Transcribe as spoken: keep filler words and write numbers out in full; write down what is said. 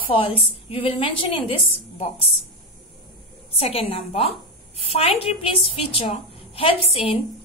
False, you will mention in this box. Second number, find replace feature helps in.